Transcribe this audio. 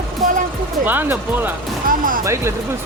போலாம், கூப்பிடு. வாங்க போகலாம். ஆமா. பைக்கில் ட்ரிபிள்.